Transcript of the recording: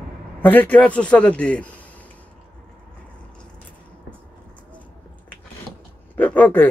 Ma che cazzo state a dire? Ok.